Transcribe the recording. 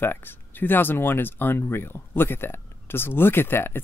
Effects. 2001 is unreal. Look at that. Just look at that.